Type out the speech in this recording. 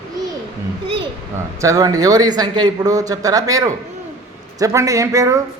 చదవండి. ఎవరు ఈ సంఖ్య ఇప్పుడు చెప్తారా? పేరు చెప్పండి, ఏం పేరు?